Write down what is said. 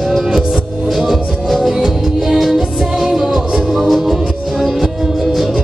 The same old story and the same old fools.